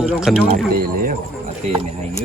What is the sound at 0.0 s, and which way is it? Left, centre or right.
Speech, centre.